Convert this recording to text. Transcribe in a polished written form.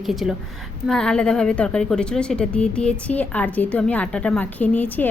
রেখেছিলো, আলাদাভাবে তরকারি করেছিল, সেটা দিয়ে দিয়েছি। আর যেহেতু আমি আটাটা মাখিয়ে নিয়েছি।